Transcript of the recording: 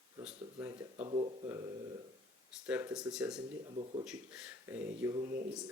Просто, знаєте, або стерти з лиця землі, або хочуть йому.